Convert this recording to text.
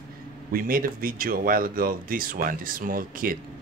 We made a video a while ago of this one, this small kid.